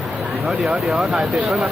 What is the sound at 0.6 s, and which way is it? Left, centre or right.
Speech, centre.